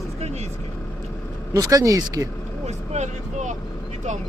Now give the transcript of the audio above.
Сканійський. Ну, сканійські. Ось перві два і там.